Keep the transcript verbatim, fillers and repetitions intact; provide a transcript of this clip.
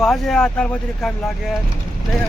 આજે આ તાલપત્રી કામ લાગે.